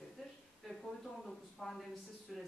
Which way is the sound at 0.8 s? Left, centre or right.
Centre.